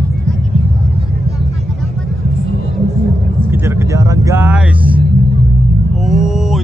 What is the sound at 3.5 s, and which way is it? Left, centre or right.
Vehicle, centre.